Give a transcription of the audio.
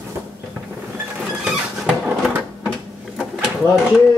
Clutch.